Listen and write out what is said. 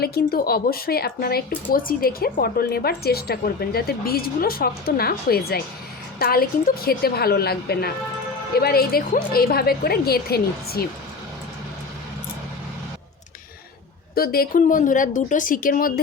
কিন্তু অবশ্যই আপনারা একটু কচি দেখে পটল নেবার চেষ্টা করবেন, যাতে বীজগুলো শক্ত না হয়ে যায়, তাহলে কিন্তু খেতে ভালো লাগবে না। এবার এই দেখুন, এইভাবে করে গেঁথে নিচ্ছি। তো দেখুন বন্ধুরা, দুটো শিকের মধ্যে।